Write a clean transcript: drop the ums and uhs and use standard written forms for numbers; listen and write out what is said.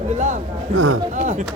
হ্যাঁ।